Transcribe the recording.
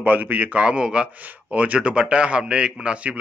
बाजू पे ये काम होगा। और जो दुपट्टा है हमने एक मुनासिब।